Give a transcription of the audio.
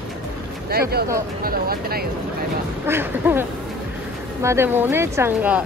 大丈夫、まだ終わってないよ、戦いは。まあでもお姉ちゃんが。